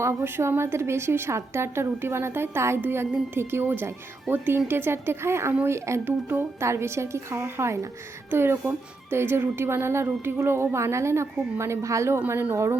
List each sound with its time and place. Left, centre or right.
0.0 s a woman's voice: right